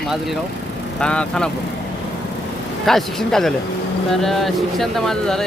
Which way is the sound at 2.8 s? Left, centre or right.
Centre.